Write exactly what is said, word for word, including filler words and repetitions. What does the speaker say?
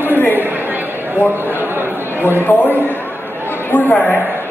Quý vị một buổi tối vui vẻ.